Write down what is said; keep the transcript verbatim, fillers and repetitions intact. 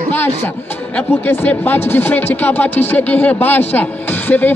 Caixa. É porque cê bate de frente, cavate chega e rebaixa. Cê vem.